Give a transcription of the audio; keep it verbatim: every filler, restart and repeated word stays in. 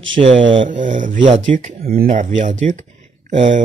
Viaduc من نوع viaduc.